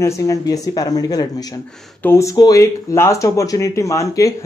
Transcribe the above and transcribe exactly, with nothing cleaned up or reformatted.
Nursing and B S C paramedical admission. तो उसको एक लास्ट अपॉर्चुनिटी मान के।